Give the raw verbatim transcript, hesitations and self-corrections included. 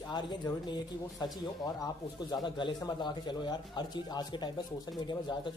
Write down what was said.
आ रही है, जरूरी नहीं है कि वो सच ही हो, और आप उसको ज्यादा गले से मत लगा के चलो यार। हर चीज आज के टाइम पे सोशल मीडिया में ज्यादातर।